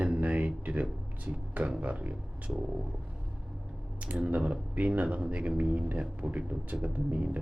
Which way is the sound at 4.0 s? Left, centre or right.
Right.